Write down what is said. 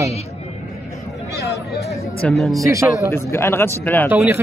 الثمن أنا غنشد عليها. عطوني.